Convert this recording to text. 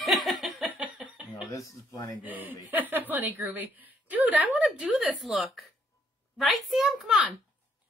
No, this is plenty groovy. Plenty groovy. Dude, I want to do this look. Right, Sam? Come on.